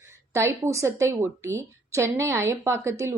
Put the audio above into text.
தைப்பூசத்தை ஒட்டி சென்னை அயப்பாக்கத்தில்.